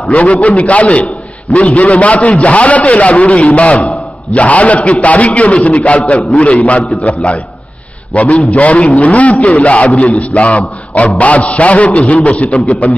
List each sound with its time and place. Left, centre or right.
0.1 s a man's voice: left